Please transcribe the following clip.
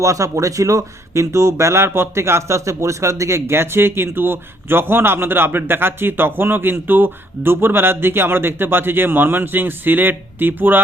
কুয়াশা পড়েছিল, কিন্তু বেলার পর থেকে আস্তে আস্তে পরিষ্কারের দিকে গেছে। কিন্তু যখন আপনাদের আপডেট দেখাচ্ছি তখনও কিন্তু দুপুরবেলার দিকে আমরা দেখতে পাচ্ছি যে ময়মনসিংহ, সিলেট, ত্রিপুরা।